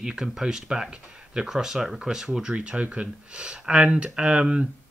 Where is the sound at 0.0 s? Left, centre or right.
Centre.